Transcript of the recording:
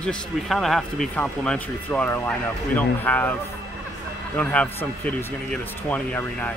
We kind of have to be complementary throughout our lineup. We don't have some kid who's going to get us 20 every night.